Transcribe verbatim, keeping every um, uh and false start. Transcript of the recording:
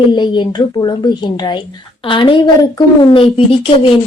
இல்லை என்று புலம்புகின்றாய். அனைவருக்கும் உன்னை பிடிக்க வேண்டும்.